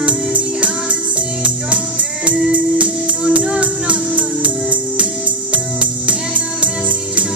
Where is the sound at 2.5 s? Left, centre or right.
Right.